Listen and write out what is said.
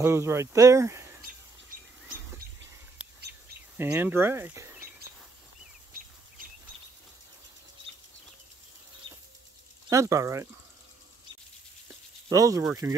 Hose right there. And drag. That's about right. Those are working.